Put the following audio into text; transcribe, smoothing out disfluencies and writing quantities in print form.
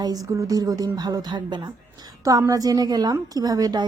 ডাইসগুলো দীর্ঘদিন ভালো থাকবে না। তো আমরা জেনে গেলাম কিভাবে।